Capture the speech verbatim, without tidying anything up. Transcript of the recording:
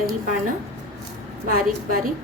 ही पानं बारीक बारीक.